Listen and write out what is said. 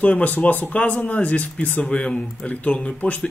Стоимость у вас указана, здесь вписываем электронную почту.